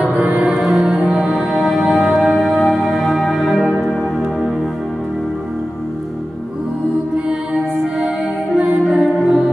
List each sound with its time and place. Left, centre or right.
0.0 s music: right
0.6 s music: centre
7.2 s music: centre